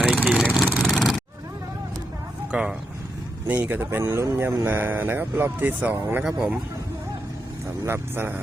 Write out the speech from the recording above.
อีกทีนึง ก็ นี่ก็จะเป็นรุ่นย่ำนานะครับ รอบที่2นะครับผม สำหรับสนาม